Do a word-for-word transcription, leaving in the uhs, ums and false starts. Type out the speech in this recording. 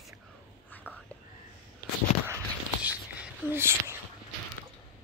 Oh my god. Let me show you.